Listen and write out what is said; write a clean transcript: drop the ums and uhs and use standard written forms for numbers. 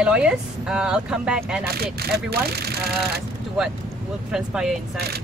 Lawyers. I'll come back and update everyone as to what will transpire inside.